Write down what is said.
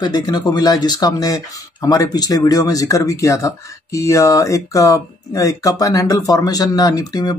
पे देखने को मिला है, जिसका हमने हमारे पिछले वीडियो में जिक्र भी किया था कि एक cup and handle formation Nifty में।